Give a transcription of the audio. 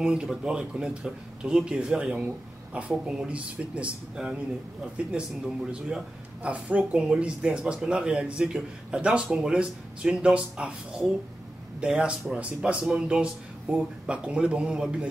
Omoni ke bato bareconnaître, tozoke vers yango. Afro Congolese fitness, nini, fitness ndombolo ezoya, Afro Congolese dance, parce qu'on a réalisé que la danse congolaise, c'est une danse afro diaspora, c'est pas seulement une danse oyo bacongolais bango babina.